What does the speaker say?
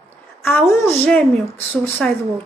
Há um gêmeo que sobressai do outro.